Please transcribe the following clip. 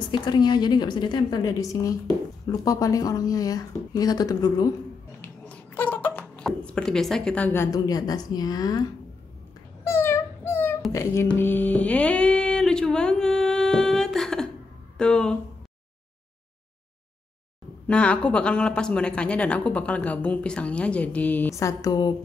Stikernya, jadi nggak bisa ditempel dia di sini. Lupa paling orangnya ya. Ini kita tutup dulu. Seperti biasa kita gantung di atasnya. Kayak gini. Yeay, lucu banget. Tuh. Nah, aku bakal ngelepas bonekanya dan aku bakal gabung pisangnya jadi satu.